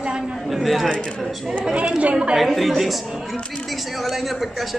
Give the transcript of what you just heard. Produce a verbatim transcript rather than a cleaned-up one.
And then, Enjoy ka talaga. So, kahit three days, yung three days na yun, akala niya pagkasya.